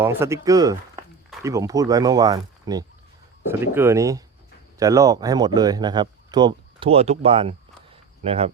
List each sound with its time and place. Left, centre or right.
0.0 s speech: centre; by 8.5 s right